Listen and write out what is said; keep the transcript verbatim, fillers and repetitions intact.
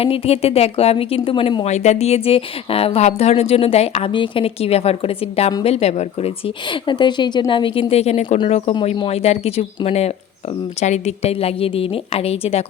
বিরিয়ানির ক্ষেত্রে দেখো, আমি কিন্তু মানে ময়দা দিয়ে যে ভাব ধরানোর জন্য দেয়, আমি এখানে কি ব্যবহার করেছি, ডাম্বেল ব্যবহার করেছি। তো সেই জন্য আমি কিন্তু এখানে কোনো রকম ওই ময়দার কিছু মানে চারিদিকটাই লাগিয়ে দিইনি। আর এই যে দেখো।